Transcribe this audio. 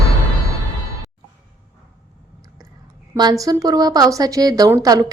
मान्सूनपूर्व पावसाचे दौंड तालुक्यात.